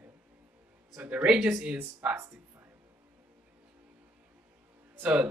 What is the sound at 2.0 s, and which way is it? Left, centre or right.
Speech, right.